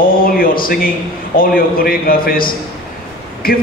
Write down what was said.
All your singing, all your choreographies, give.